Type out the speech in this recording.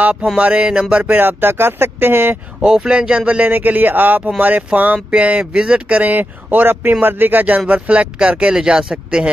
आप हमारे नंबर पर राब्ता कर सकते हैं। ऑफलाइन जानवर लेने के लिए आप हमारे फार्म पे आएँ, विज़िट करें और अपनी मर्ज़ी का जानवर सेलेक्ट करके ले जा सकते हैं।